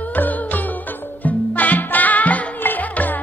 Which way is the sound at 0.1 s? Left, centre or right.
Left.